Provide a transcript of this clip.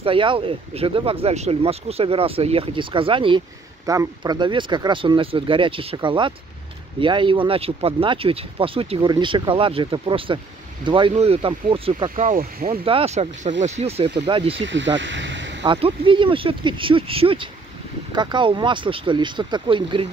Стоял, ЖД вокзале, что ли, в Москву собирался ехать из Казани, и там продавец, как раз он носит горячий шоколад. Я его начал подначивать. По сути, говорю, не шоколад же, это просто двойную там порцию какао. Он, да, согласился, это да, действительно так. А тут, видимо, все-таки чуть-чуть какао-масло, что ли, что-то такое ингредиент.